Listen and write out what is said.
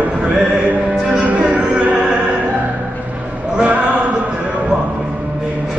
Pray to the bitter end. Ground that they're walking.